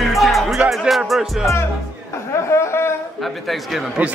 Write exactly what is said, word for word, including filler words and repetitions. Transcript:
We got Isaiah Versa. Happy Thanksgiving. Peace.